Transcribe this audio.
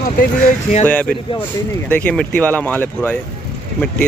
Soybean. देखिए मिट्टी वाला माल है पूरा, ये मिट्टी।